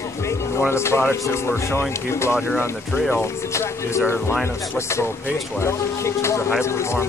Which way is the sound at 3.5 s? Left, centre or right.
Left.